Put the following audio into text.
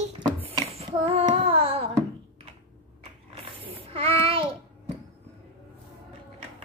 4, 5.